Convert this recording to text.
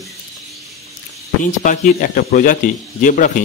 Finch পাখির একটা প্রজাতি জেব্রা ফিঞ্চ।